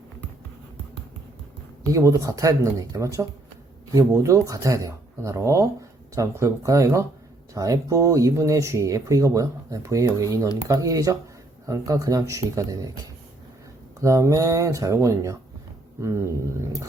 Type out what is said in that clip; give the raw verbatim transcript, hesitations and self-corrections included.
이게 모두 같아야 된다는 얘기야. 맞죠? 이게 모두 같아야 돼요. 하나로. 자, 한번 구해볼까요, 이거? 자, 에프 이분의 G. 에프이가 뭐야? 에프이 여기 이 넣으니까 일이죠? 그러니까 그냥 G가 되네, 이렇게. 그 다음에, 자, 요거는요. 음,